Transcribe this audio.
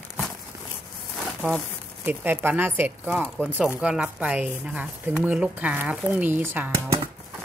พอติดไปปาหน้าเสร็จก็ขนส่งก็รับไปนะคะ ถึงมือลูกค้าพรุ่งนี้เช้า